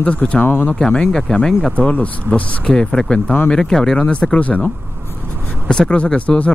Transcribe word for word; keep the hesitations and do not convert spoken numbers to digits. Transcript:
Escuchaba uno que amenga, que amenga, todos los, los que frecuentaban. Miren que abrieron este cruce, ¿no? Este cruce que estuvo cerrado.